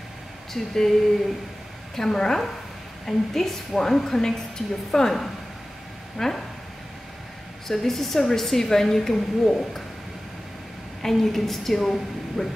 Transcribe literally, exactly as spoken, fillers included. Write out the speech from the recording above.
to the camera, and this one connects to your phone, right? So this is a receiver, and you can walk and you can still record.